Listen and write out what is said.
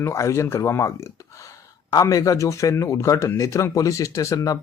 આયોજન કરવામાં આવ્યું હતું. આ મેગા જોબ ફેરનું ઉદ્ઘાટન નેત્રંગ પોલીસ સ્ટેશનના